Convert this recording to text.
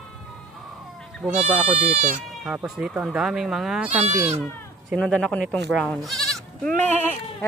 Bumaba ako dito. Tapos dito ang daming mga kambing. Sinundan ako nitong brown. Meh!